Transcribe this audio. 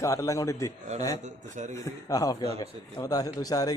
കാട്ടെല്ലാം കൊണ്ടിട്ട്. ആ, okay okay. അപ്പോൾ തുഷാര.